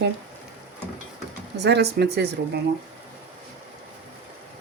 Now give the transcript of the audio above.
Зараз ми це зробимо.